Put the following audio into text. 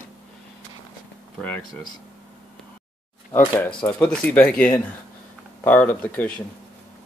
For access. Okay, so I put the seat back in, powered up the cushion.